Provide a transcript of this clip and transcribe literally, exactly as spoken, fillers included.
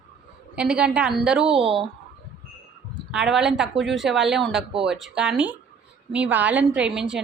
ఎందుకంటే అందరూ ఆడవాళ్ళని తక్కువ చూసే వాళ్ళే ఉండకపోవచ్చు, కానీ మీ వాళ్ళని ప్రేమించండి.